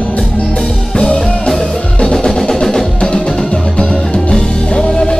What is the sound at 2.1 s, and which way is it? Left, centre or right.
Music, centre.